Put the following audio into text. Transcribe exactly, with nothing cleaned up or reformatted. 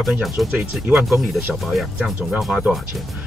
分享说这一次一万公里的小保养，这样总共要花多少钱？